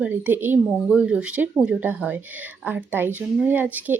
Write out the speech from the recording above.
বাড়িতে এই মঙ্গল জ্যৈষ্ঠীর পুজোটা হয়। আর তাই জন্যই আজকে।